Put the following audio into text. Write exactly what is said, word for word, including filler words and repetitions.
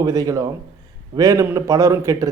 விதைகளும் வேணும்னு பலரும் கேட்டிருக்காங்க.